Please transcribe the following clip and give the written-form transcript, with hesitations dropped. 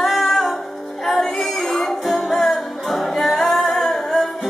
Cari teman.